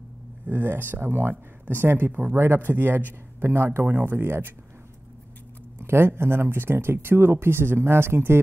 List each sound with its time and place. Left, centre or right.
0.5 s speech: right
3.4 s speech: right
3.8 s speech: right
5.8 s speech: right